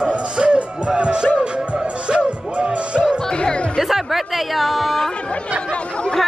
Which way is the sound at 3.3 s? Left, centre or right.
Left.